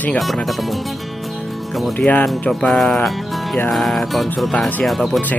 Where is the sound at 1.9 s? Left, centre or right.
Left.